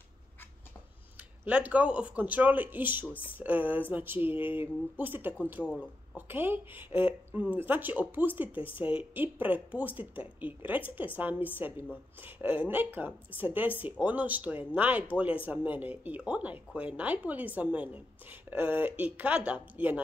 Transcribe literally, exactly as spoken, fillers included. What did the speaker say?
Let go of control issues, e, znači pustite kontrolu, ok? E, znači opustite se i prepustite i recite sami sebima, e, neka se desi ono što je najbolje za mene i onaj ko je najbolji za mene. E, I kada je